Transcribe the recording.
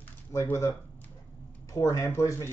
Like with a poor hand placement,